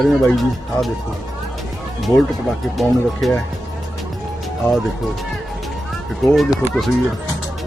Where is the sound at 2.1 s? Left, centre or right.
Left.